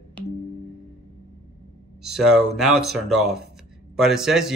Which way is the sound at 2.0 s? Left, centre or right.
Centre.